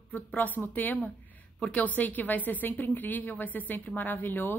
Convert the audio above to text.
próximo tema, porque eu sei que vai ser sempre incrível, vai ser sempre maravilhoso.